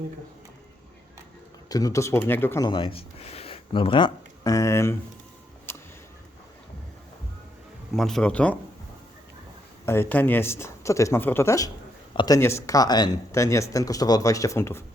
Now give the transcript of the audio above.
Ty no dosłownie jak do Canona jest. Dobra. Manfrotto. Ten jest. Co to jest? Manfrotto też? A ten jest KN. Ten kosztował 20 funtów.